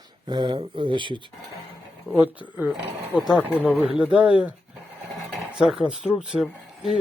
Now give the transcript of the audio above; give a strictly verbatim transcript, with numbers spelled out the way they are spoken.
Е, значить, от, е, отак воно виглядає, ця конструкція. І